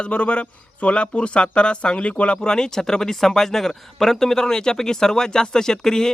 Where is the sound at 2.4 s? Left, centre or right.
Centre.